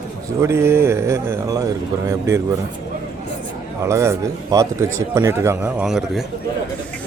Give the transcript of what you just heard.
ஜோடியே நல்லா இருக்குது பாருங்கள், எப்படி இருக்குது பாருங்கள், அழகாக இருக்குது. பார்த்துட்டு செக் பண்ணிகிட்ருக்காங்க வாங்குறதுக்கு.